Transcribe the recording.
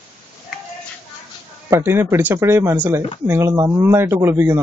പട്ടീനെ പിടിച്ചപ്പോഴേ മനസ്സിലായി നിങ്ങൾ നന്നായിട്ട് കുളിപ്പിക്കുന്നു.